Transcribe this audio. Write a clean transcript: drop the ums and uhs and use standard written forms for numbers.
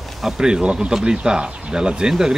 Ha preso la contabilità dell'azienda.